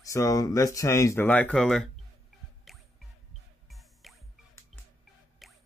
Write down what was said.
So let's change the light color.